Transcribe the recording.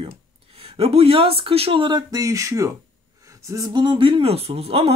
Ve bu yaz kış olarak değişiyor. Siz bunu bilmiyorsunuz ama.